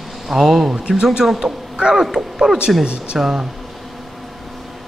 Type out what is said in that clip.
아우, 김성처럼 똑바로 치네 진짜.